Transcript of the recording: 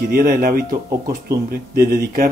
Adquiriera el hábito o costumbre de dedicar.